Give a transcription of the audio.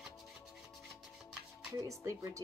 Who is Libra?